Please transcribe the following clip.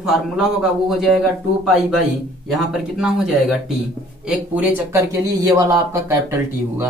Formula होगा वो हो जाएगा 2 पाई बाई यहाँ पर कितना हो जाएगा टी। एक पूरे चक्कर के लिए ये वाला आपका कैपिटल टी होगा।